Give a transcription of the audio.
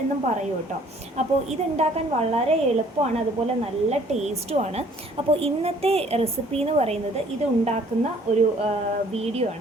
എന്നും പറയും കേട്ടോ. അപ്പോൾ ഇതുണ്ടാക്കാൻ വളരെ എളുപ്പമാണ്, അതുപോലെ നല്ല ടേസ്റ്റുമാണ്. അപ്പോൾ ഇന്നത്തെ റെസിപ്പി എന്ന് പറയുന്നത് ഇത് ഉണ്ടാക്കുന്ന ഒരു വീഡിയോ ആണ്.